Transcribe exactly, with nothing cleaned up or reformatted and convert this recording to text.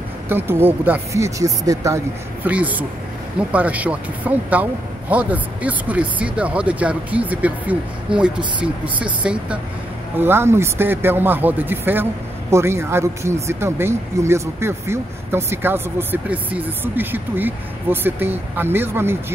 Tanto o logo da Fiat, esse detalhe friso no para-choque frontal, rodas escurecida, roda de aro quinze, perfil cento e oitenta e cinco sessenta. Lá no Step é uma roda de ferro, porém aro quinze também e o mesmo perfil. Então, se caso você precise substituir, você tem a mesma medida.